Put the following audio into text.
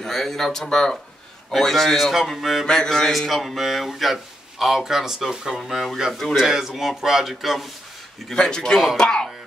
Man, you know what I'm talking about? Big things coming, man. Big things coming, man. We got all kind of stuff coming, man. We got the Taz One project coming. You can Patrick Ewing, bow. Man.